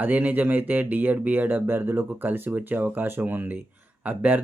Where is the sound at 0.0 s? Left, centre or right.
Right.